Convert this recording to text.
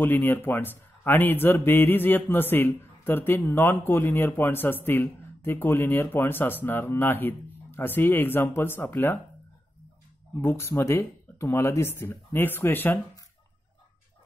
Collinear points. आणि जर बेरीज येत नसेल तर ते non collinear points असतील, ते कोलिनियर पॉइंट्स असणार नाहीत. असे एक्झाम्पल्स आपल्या बुक्समध्ये तुम्हाला दिसतील. Next question.